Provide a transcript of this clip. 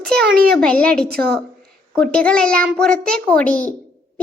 ഉച്ചയൂണിന് ബെല്ലടിച്ചു. കുട്ടികളെല്ലാം പുറത്തേക്കോടി.